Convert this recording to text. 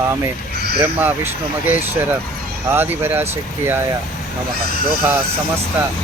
ആമേ. ബ്രഹ്മ വിഷ്ണു മഹേശ്വരർ ആദിപരാശക്തിയായ നമഃ. ലോക സമസ്ത.